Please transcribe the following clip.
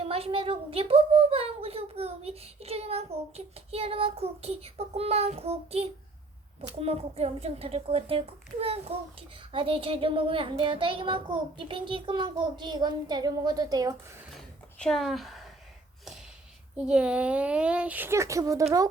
마시멜로 쿠키, 뽀뽀 바람 쿠키, 이쪽에만 쿠키, 히어로맛 쿠키, 볶음맛 쿠키. 볶음맛 쿠키 엄청 다를 것 같아요. 쿠키만 쿠키. 아들 자주 먹으면 안 돼요. 딸기맛 쿠키, 팬케이크맛 쿠키, 이건 자주 먹어도 돼요. 자, 이제 시작해보도록.